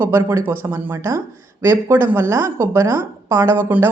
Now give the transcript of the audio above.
కొబ్బరి పొడి కోసం అనమాట. వేపుకోవడం వల్ల కొబ్బరి పాడవకుండా.